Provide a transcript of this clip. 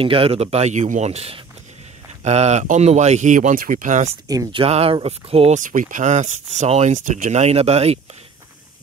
And go to the bay you want. On the way here, once we passed Mgarr, of course, we passed signs to Ġnejna Bay.